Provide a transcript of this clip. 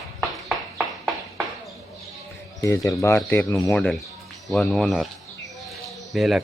2012-13નું model, one honour, 2 lakh.